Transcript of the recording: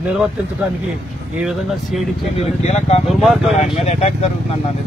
నిర్వర్తించడానికి ఈ విధంగా సిఐడి చేయడం దుర్మార్గమైన విషయం. అటాక్ జరుగుతుందన్నారు.